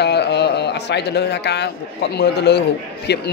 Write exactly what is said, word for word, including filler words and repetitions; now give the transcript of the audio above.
អាស្រ័យទៅលើថាការគាត់មើលទៅលើរូបភាព។